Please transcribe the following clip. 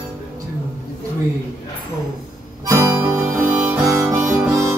2, 3, 4.